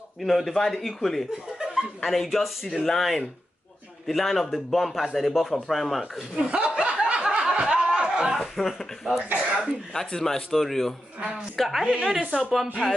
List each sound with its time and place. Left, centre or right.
0.2 s a man's voice: centre
1.6 s chuckle: centre
2.0 s a man's voice: centre
6.5 s chuckle: right
7.7 s a sound: centre
8.4 s a man's voice: centre
12.2 s a woman's voice: centre